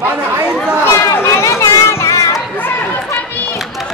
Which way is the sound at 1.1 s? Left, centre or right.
Left.